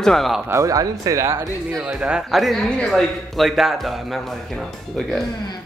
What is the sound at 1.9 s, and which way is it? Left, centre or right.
Speech, centre.